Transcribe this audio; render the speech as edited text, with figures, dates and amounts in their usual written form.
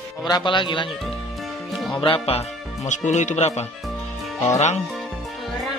Mau berapa lagi lanjut? Mau berapa? Mau 10 itu berapa? Orang. Orang.